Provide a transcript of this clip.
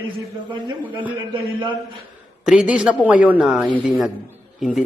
Isip na kanya kung alin ang dahilan. 3 days na po ngayon na hindi.